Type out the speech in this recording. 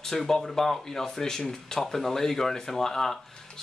Too bothered about, you know, finishing top in the league or anything like that.